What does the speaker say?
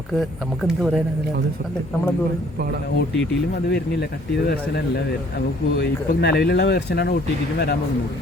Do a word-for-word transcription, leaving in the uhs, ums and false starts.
നമുക്ക് നമുക്ക് എന്ത് പറയാനാ അതിനകത്ത്? അല്ലേ? നമ്മളെന്ത് പറയും? ഒ ടി ടിയിലും അത് വരുന്നില്ല, കട്ട് ചെയ്ത വേർഷൻ അല്ല വരുന്നത്. അപ്പോൾ ഇപ്പം നിലവിലുള്ള വേർഷനാണ് ഒ ടി ടിയിലും വരാൻ പോകുന്നത്.